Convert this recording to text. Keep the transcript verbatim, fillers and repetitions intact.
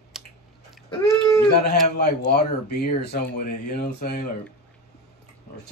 You gotta have like water or beer or something with it. You know what I'm saying? Or, or.